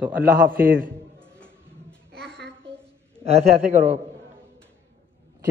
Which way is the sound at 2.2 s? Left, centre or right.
Centre.